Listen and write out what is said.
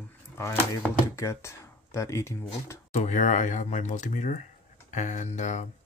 I am able to get that 18 volt. So here I have my multimeter, and